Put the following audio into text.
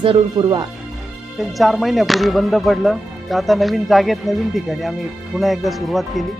जरूर पुरवा. ते 4 महिन्यापूर्वी बंद पडलं, तर आता नवीन जागेत नवीन ठिकाणी आम्ही पुन्हा एकदा सुरुवात केली.